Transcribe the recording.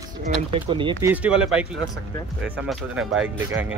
MTech को नहीं है, पीएचडी वाले बाइक रख सकते हैं। तो ऐसा मत सोचना बाइक लेके आएंगे।